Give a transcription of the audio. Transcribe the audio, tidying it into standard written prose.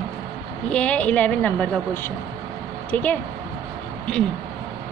ये है 11 नंबर का क्वेश्चन, ठीक है।